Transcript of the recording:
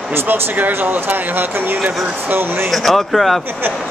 I smoke cigars all the time. How come you never film me? Oh crap.